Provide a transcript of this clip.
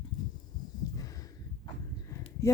Я